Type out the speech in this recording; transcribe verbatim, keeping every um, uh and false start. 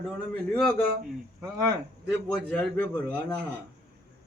ડોને મેલ્યું હે હા. તે પાંચ હજાર રૂપિયા ભરવાના. હા.